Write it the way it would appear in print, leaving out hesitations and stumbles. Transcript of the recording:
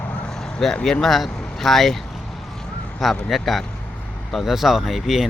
แวะเวียนมาถ่าย ภาพบรรยากาศ ตอนเช้าๆให้พี่ให้